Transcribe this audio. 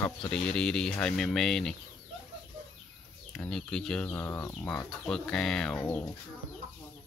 ប់សេរីរីរីហើយមេមេនេះអានេះគឺយើងមកធ្វើការអូ។